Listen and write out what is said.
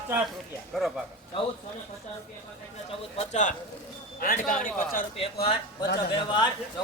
50 રૂપિયા. કરો પાકા. 1450 રૂપિયા એક વાર, 1450. આઠ ગાડી 50 રૂપિયા એક વાર, 50 બે વાર.